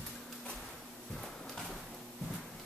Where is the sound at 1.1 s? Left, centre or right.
Centre.